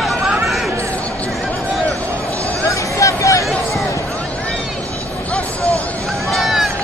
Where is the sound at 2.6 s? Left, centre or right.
Left.